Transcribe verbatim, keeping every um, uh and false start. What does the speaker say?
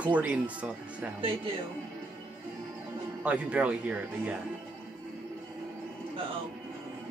Accordion sound. They do. Oh, I can barely hear it, but yeah. Uh-oh.